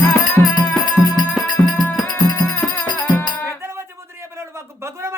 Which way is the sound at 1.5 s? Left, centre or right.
Left.